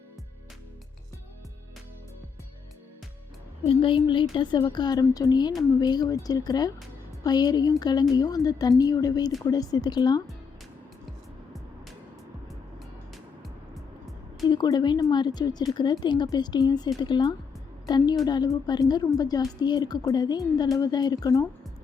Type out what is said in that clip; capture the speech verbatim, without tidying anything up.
வெங்காயம் லைட்டாக செவக்க ஆரம்பித்தோடனே நம்ம வேக வச்சுருக்கிற பயரையும் கிழங்கையும் அந்த தண்ணியோடவே இது கூட சேர்த்துக்கலாம். இது கூடவே நம்ம அரைச்சி வச்சுருக்கிற தேங்காய் பேஸ்ட்டையும் சேர்த்துக்கலாம். தண்ணியோட அளவு பாருங்கள், ரொம்ப ஜாஸ்தியாக இருக்கக்கூடாது, இந்த அளவு தான் இருக்கணும்.